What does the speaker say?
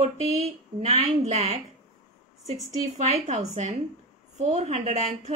49,65,430.